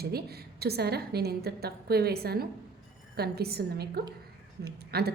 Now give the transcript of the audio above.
చూసారా, నేను ఎంత తక్కువ వేసాను, కనిపిస్తుందా మీకు? అంత.